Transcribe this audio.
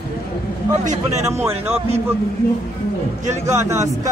Our people in the morning, our people Gilly got a